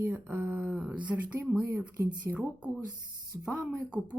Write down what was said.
Завжди ми в кінці року з вами купуємо.